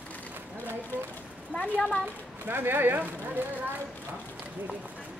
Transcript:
Ma'am, yeah, ma'am. Ma'am, yeah.